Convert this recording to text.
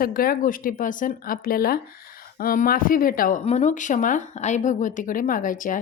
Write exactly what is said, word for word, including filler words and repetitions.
सगळ्या गोष्टीपासून आपल्याला माफी भेटावं म्हणून क्षमा आई भगवतीकडे मागायची आहे.